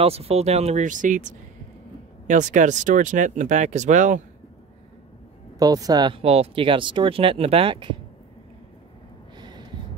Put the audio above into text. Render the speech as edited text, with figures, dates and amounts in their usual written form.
Also fold down the rear seats. You also got a storage net in the back as well. Both, well, you got a storage net in the back.